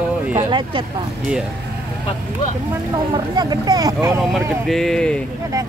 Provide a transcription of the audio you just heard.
Oh iya. Gak lecet, Pak. Iya. Cuman nomornya gede. Oh, nomor gede. Ini ada yang